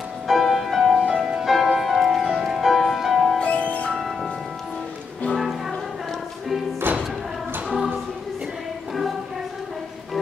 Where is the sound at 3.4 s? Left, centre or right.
Left.